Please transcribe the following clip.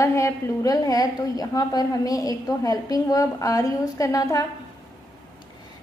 है, प्लूरल है, तो यहाँ पर हमें एक तो helping verb are use करना था।